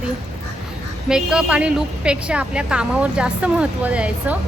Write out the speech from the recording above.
Makeup आणि लुकपेक्षा आपल्या कामावर जास्त महत्त्व द्यायचं.